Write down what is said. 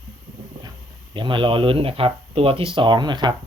เดี๋ยวมารอลุ้นนะครับ ตัวที่2นะครับ